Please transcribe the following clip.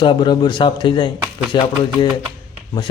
બરાબર સાફ થઈ જાય પછી આપણો જે.